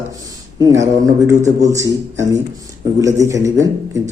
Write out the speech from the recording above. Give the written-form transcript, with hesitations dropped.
আর অন্য ভিডিওতে বলছি আমি, ওইগুলো দেখে নেবেন। কিন্তু।